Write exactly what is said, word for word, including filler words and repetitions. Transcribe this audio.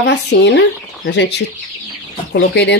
A vacina, a gente coloquei dentro.